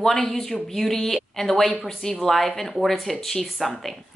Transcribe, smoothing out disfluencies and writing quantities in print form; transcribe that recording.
Want to use your beauty and the way you perceive life in order to achieve something.